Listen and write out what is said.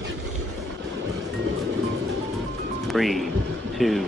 3, 2.